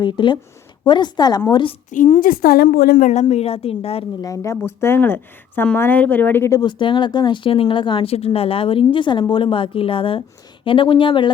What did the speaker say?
വീട്ടിൽ ഒരു സ്ഥലം, ഒരു ഇഞ്ച് സ്ഥലം പോലും വെള്ളം വീഴാത്ത ഉണ്ടായിരുന്നില്ല. എന്റെ പുസ്തകങ്ങൾ, സമ്മാന ഒരു പരിപാടി കിട്ടിയ പുസ്തകങ്ങളൊക്കെ നശിച്ചത് നിങ്ങളെ കാണിച്ചിട്ടുണ്ടല്ല. ഒരു ഇഞ്ച് സ്ഥലം പോലും ബാക്കിയില്ലാതെ എന്റെ കുഞ്ഞാ വെള്ളം.